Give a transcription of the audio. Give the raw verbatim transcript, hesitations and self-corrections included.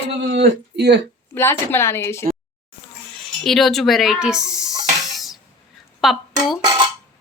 ఇగో. లాస్ట్కి మా నాన్న చేసి. ఈరోజు వెరైటీస్ పప్పు.